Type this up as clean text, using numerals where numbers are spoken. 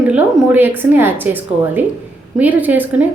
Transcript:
ఇందులో 3 ఎగ్స్ని యాడ్ చేసుకోవాలి. మీరు చేసుకునే